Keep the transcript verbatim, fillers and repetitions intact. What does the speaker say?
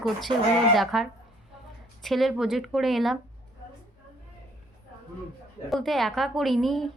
করছে ওগুলো দেখার। ছেলের প্রজেক্ট করে এলাম। বলতে একা করিনি।